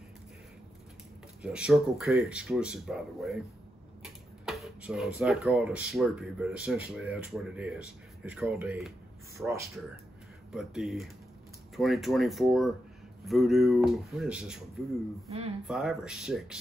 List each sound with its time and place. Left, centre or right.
1.4 s speech: centre
4.0 s arrow: centre
5.2 s speech: centre
15.2 s speech: right
15.6 s speech: centre